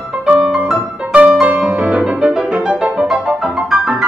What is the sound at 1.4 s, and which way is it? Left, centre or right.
Music, centre.